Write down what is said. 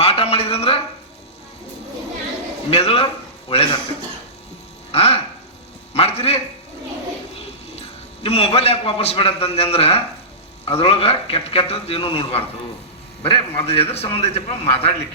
ಪಾಠ ಮಾಡಿದ್ರಂದ್ರೆ ಮೆದುಳು ಒಳ್ಳೇದಾಗ್ತೈತಿ. ಮಾಡ್ತೀರಿ? ನಿಮ್ಮ ಮೊಬೈಲ್ ಯಾಕೆ ವಾಪಸ್ ಬೇಡ ಅಂತಂದೆ ಅಂದ್ರೆ, ಅದ್ರೊಳಗೆ ಕೆಟ್ಟ ಕೆಟ್ಟದ್ದು ಏನೂ ನೋಡಬಾರ್ದು. ಬರೇ ಅದು ಎದ್ರ ಸಂಬಂಧ ಐತಪ್ಪ, ಮಾತಾಡ್ಲಿಕ್ಕೆ.